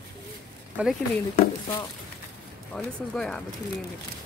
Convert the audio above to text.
Olha que lindo aqui, pessoal. Olha essas goiabas, que lindo.